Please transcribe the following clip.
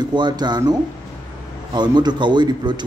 Ku 50 awo emmotoka weeri plot.